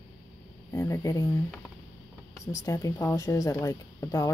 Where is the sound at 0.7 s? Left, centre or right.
Centre.